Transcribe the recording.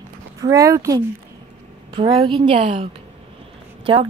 Broken. Broken dog. Dog.